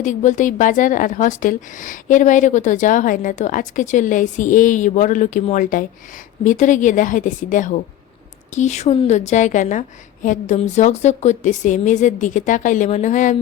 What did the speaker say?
ওদিক বলতে এই বাজার আর হস্টেল, এর বাইরে কোথাও যাওয়া হয় না। তো আজকে চলে আইছি এই বড়লোকি মলটায়। ভিতরে গিয়ে দেখাইতেছি, দেখো কি সুন্দর জায়গা না, একদম ঝকঝক করতেছে। মেঝের দিকে তাকাইলে মনে হয় আমি।